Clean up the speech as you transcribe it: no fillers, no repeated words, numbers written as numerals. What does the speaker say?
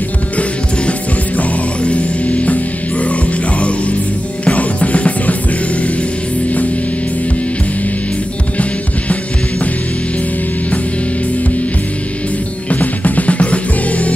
Into the sky, where clouds meet the sea. And